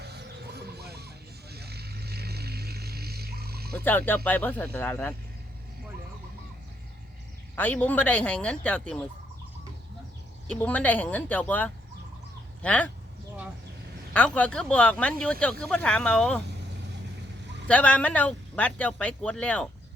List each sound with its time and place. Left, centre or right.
0.0 s music: right
3.8 s speech: centre
7.5 s speech: centre
10.5 s speech: centre
14.1 s speech: centre
17.7 s speech: centre